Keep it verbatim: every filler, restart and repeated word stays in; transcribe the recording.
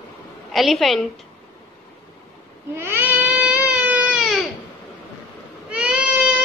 Elephant.